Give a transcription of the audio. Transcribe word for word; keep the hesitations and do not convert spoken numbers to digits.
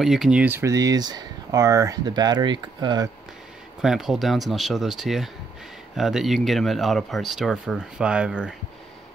What you can use for these are the battery uh, clamp hold downs, and I'll show those to you, uh, that you can get them at auto parts store for five or